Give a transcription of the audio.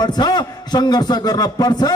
पर्छ, सङ्घर्ष गर्न पर्छ।